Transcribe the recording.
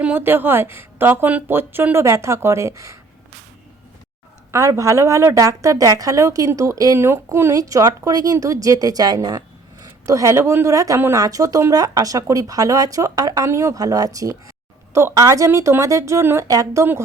মধ্যে হয় তখন প্রচণ্ড ব্যথা করে। আর ভালো ভালো ডাক্তার দেখালেও কিন্তু এই নখকুনি চট করে কিন্তু যেতে চায় না। তো হ্যালো বন্ধুরা, কেমন আছো তোমরা? আশা করি ভালো আছো আর আমিও ভালো আছি। তো আজ আমি তোমাদের জন্য একদম